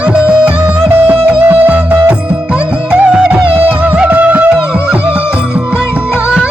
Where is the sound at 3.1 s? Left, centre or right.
Centre.